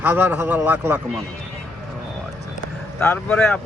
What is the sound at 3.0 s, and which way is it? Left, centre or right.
Speech, centre.